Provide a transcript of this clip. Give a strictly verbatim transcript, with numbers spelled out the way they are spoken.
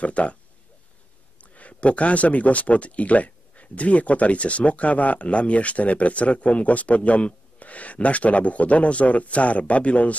Četvrta. Pokaza mi Gospod i gle, dvije kotarice smokava namještene pred crkvom Gospodnjom, na što Nabuhodonozor, car Babilonski,